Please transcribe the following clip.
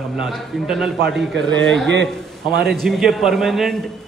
हम आज internal party कर रहे हैं। ये हमारे जिम के परमानेंट।